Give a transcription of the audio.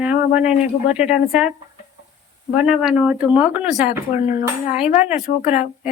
આમાં બનાવી નાખ્યું બટેટાનું શાક. બનાવવાનું હતું મગનું શાક, પણ આવ્યા ને છોકરા.